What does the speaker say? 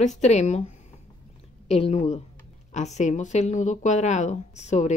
Extremo el nudo. Hacemos el nudo cuadrado sobre